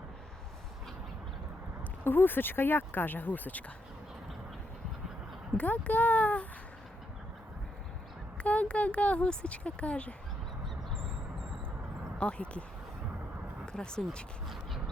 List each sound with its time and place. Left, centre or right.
2.0 s speech: left
5.5 s speech: left
8.4 s speech: left
12.2 s speech: centre
13.7 s speech: centre